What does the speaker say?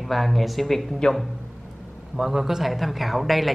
Và nghệ sĩ Việt tin dùng. Mọi người có thể tham khảo, đây là.